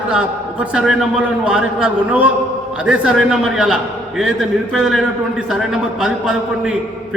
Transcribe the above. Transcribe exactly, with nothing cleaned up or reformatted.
ఒకటి సర్వే నెంబర్లో నువ్వు ఆరు ఎకరాలు కొన్నావో అదే సర్వే నెంబర్ ఇలా ఏదైతే నిరుపేదలైనటువంటి సర్వే నెంబర్ పది పదకొండుని.